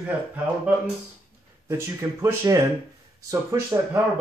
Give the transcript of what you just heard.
You have power buttons that you can push in. So push that power